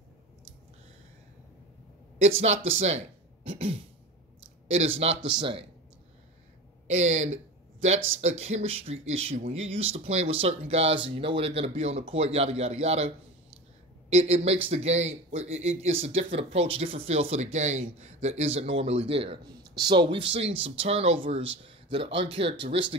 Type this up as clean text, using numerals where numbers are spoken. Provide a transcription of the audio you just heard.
It's not the same. It is not the same. And that's a chemistry issue. When you're used to playing with certain guys and you know where they're going to be on the court, yada, yada, yada, it makes the game, it's a different approach, different feel for the game that isn't normally there. So we've seen some turnovers that are uncharacteristic.